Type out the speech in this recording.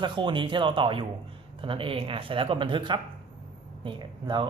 สักครู่นี้ที่เราต่ออยู่เท่านั้นเองอ่ะเสร็จแล้วกดบันทึกครับ นี่แล้ว